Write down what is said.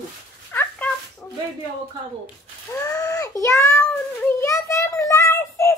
Baby avocado. Ja, und jetzt im.